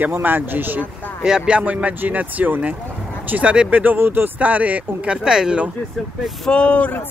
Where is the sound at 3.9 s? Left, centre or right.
Right.